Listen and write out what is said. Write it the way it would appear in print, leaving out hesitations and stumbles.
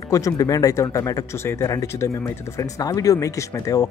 కొంచెం డిమాండ్ అయితే టమాటోకి చూసి అయితే రండి చూద్దాం ఏమవుతుంది ఫ్రెండ్స్. నా వీడియో మీకు ఇష్టమైతే.